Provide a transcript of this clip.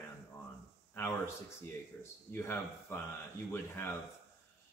On our 60 acres. You would have.